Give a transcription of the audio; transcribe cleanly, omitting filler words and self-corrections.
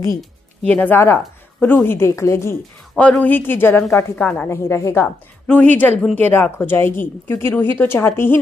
ये नज़ारा रूही देख लेगी और रूही की जलन का ठिकाना नहीं रहेगा। रूही जल भुन के राख हो जाएगी, क्योंकि रूही तो चाहती ही।